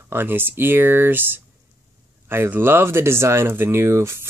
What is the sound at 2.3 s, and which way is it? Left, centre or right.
Speech, right.